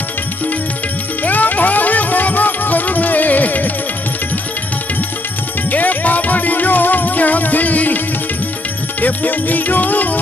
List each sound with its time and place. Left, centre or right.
1.2 s music: left
5.7 s music: left
9.0 s music: left